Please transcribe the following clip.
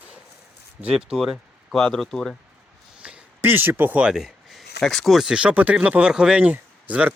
Джип-тури, квадротури. Піші походи, екскурсії. Що потрібно по Верховині? Звертайтеся.